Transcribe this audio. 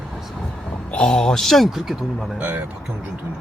아, 시장이 그렇게 돈이 많아요? 네, 박형준 돈.